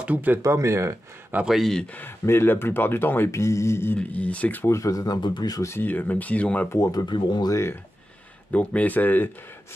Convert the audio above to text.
Peut-être pas, mais après, mais la plupart du temps, et puis ils s'exposent peut-être un peu plus aussi, même s'ils ont la peau un peu plus bronzée. Donc, mais c'est.